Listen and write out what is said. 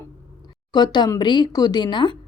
ಕೊತ್ತಂಬರಿ, ಪುದೀನ.